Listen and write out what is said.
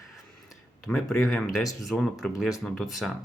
То ми пригаємо десь в зону приблизно до центру.